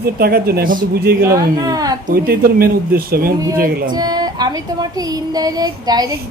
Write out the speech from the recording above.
টাকার জন্য, এখন তো বুঝে গেলাম আমি। না, ওইটাই তোর মেন উদ্দেশ্য, আমি এখন বুঝে গেলাম। আমি তোমাকে ইনডাইরেক্ট ডাইরেক্ট।